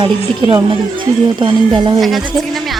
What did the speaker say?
বাড়ির দিকে রওনা দিচ্ছি, যেহেতু অনেক বেলা হয়ে গেছে।